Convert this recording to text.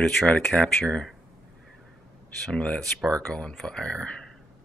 To try to capture some of that sparkle and fire.